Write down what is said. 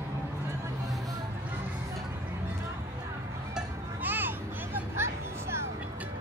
Hey, there's a puppy show.